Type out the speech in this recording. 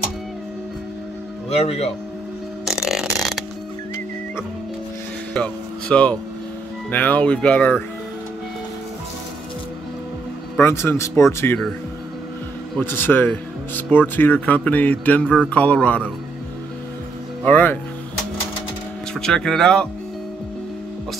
Well, there we go. So now we've got our Brunson Sports Heater. What's it say? Sports Heater Company, Denver, Colorado. All right. Thanks for checking it out. I'll